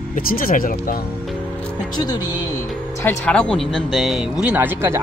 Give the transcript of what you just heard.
근데 진짜 잘 자랐다. 배추들이 잘 자라곤 있는데 우린 아직까지.